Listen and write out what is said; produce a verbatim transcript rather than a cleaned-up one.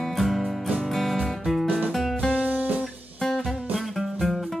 (no speech)